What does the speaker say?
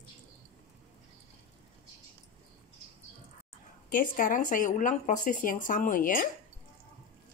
Okey, sekarang saya ulang proses yang sama ya.